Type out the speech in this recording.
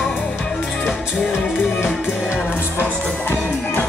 To tell me that I'm supposed to be.